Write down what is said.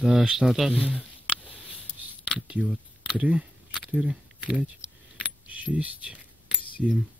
Да, штатний. Штатний. Такі от 3, 4, 5, 6, 7.